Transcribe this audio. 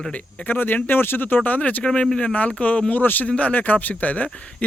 Already. ಯಾಕಂದ್ರೆ ಅದು 8ನೇ ವರ್ಷದ ತೋಟ ಅಂದರೆ ಹೆಚ್ಚು ಕಡಿಮೆ 4-3 ವರ್ಷದಿಂದ ಅಲ್ಲೇ ಕ್ರಾಪ್ ಸಿಗ್ತಾ ಇದೆ.